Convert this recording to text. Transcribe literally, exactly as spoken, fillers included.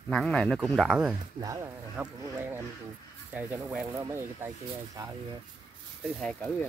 Nắng này nó cũng đỡ rồi. Đỡ rồi, không cũng quen em chơi cho nó quen đó, mấy cái tay kia sợ thứ hai cử.